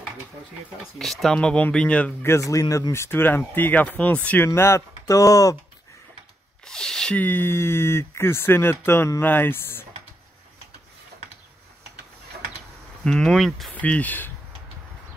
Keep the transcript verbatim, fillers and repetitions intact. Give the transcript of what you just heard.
Aqui está uma bombinha de gasolina de mistura antiga a funcionar top! Xiii, que cena tão nice! Muito fixe!